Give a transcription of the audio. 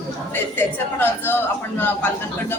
त्याचा पण अर्ज आपण पालकांकडनं.